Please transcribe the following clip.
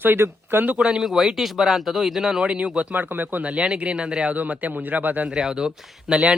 So ಇದು ಕಂದು ಕೂಡ ನಿಮಗೆ ವೈಟಿಶ್ ಬರ ಅಂತದ್ದು. ಇದನ್ನ ನೋಡಿ ನೀವು ಗೊತ್ತು ಮಾಡ್ಕೊಬೇಕು, ನಲ್ಯಾಣಿ ಗ್ರೀನ್ ಅಂದ್ರೆ ಯಾವುದು ಮತ್ತೆ ಮಂಜರಾಬಾದ್ ಅಂದ್ರೆ ಯಾವುದು, ನಲ್ಯಾಣಿ.